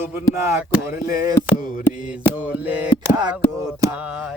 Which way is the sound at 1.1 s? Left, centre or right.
Right.